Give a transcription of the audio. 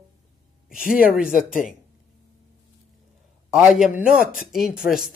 Here is the thing. I am not interested.